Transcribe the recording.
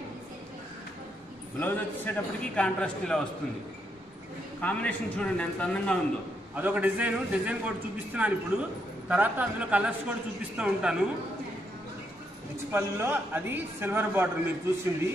Blouse వచ్చేటప్పటికి contrast ఇలా వస్తుంది. కాంబినేషన్ చూడండి ఎంత అందంగా ఉందో. అదొక డిజైన్ కూడా చూపిస్తున్నాను ఇప్పుడు. తర్వాత అందులో కలర్స్ కూడా చూపిస్తూ ఉంటాను. రిచ్ పళ్ళులో అది సిల్వర్ బార్డర్ మీరు చూసింది.